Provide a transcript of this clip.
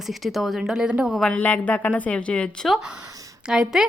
60,000 లేదంటే ఒక 1 lakh దాకా సేవ్ చేయొచ్చు. అయితే.